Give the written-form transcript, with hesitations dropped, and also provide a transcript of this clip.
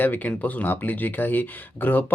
विकेंडपासून आपली जे काही गृहपाठ.